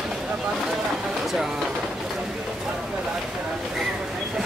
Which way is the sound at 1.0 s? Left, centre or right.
Centre.